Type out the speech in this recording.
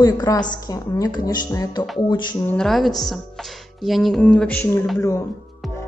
Краски. Мне, конечно, это очень не нравится. Я вообще не люблю.